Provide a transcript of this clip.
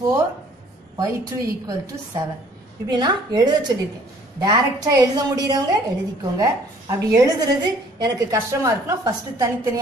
4, y2 equal to 7. இப்படி நான் எழுத சொல்லியிருக்கேன். டைரக்டாக எழுத முடியறவங்க எழுதிக்கோங்க. அப்படி எழுதுறது எனக்கு கஷ்டமாக இருக்குன்னா ஃபஸ்ட்டு தனித்தனியாக.